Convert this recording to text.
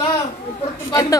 Ito.